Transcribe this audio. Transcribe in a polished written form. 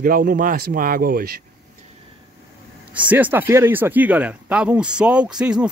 Graus no máximo a água hoje. Sexta-feira isso aqui, galera. Tava um sol que vocês não